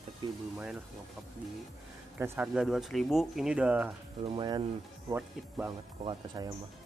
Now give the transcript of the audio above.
Tapi lumayan lah, nggak apa-apa, di range harga 200.000 ini udah lumayan worth it banget kok kata saya mah.